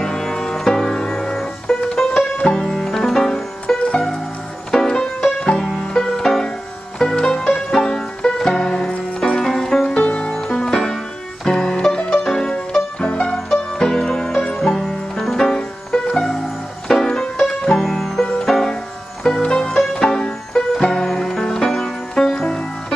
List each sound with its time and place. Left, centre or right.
0.0 s music: centre
9.9 s music: left; by 15.5 s centre
16.8 s music: centre
17.6 s music: centre